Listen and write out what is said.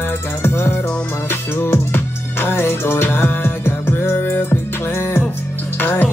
I got mud on my shoes. I ain't gon' lie, I got real, real big plans. I ain't